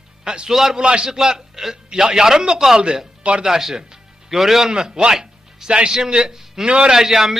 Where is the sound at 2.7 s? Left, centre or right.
Right.